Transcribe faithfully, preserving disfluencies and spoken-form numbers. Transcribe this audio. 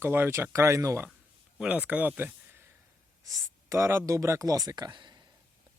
Миколайовича Крайнова. Можна сказати, стара добра класика.